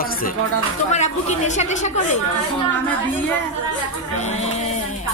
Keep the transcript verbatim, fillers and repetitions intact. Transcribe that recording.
তোমার আব্বু কি নেশা টেশা করে? নামে দিয়ে। হ্যাঁ।